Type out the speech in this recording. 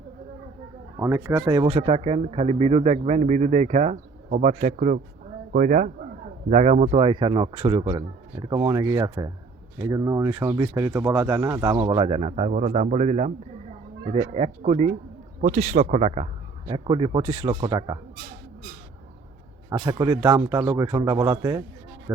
অনেক ক্রেতাই বসে থাকেন, খালি ভিডিও দেখবেন, ভিডিও দেখা ওভারটেক করে কইরা জায়গা মতো আইসা নক শুরু করেন, এরকম অনেকেই আছে। এই জন্য অনেক সময় বিস্তারিত বলা যায় না, দামও বলা যায় না। তারপরও দাম বলে দিলাম, এটা 1,25,00,000 টাকা, 1,25,00,000 টাকা। আশা করি দামটা লোকেশনটা বলাতে।